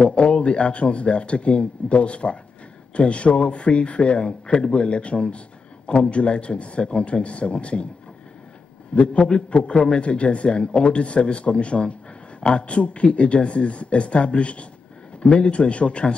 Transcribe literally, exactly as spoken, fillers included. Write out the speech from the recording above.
For all the actions they have taken thus far to ensure free, fair, and credible elections come July twenty-second, twenty seventeen. The Public Procurement Agency and Audit Service Commission are two key agencies established mainly to ensure transparency.